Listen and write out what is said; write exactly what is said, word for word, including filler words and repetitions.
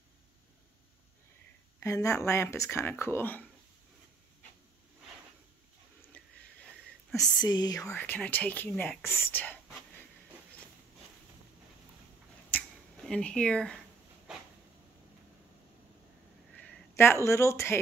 And that lamp is kinda cool. Let's see, where can I take you next? In here, that little table.